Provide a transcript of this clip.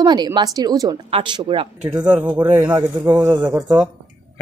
বর্তমানে মাছটির ওজন 800 গ্রাম। টিটুদার পুকুরে এখানে আগে দুর্গা পূজা করতো।